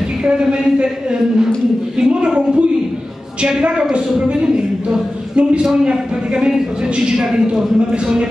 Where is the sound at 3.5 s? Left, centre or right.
Right.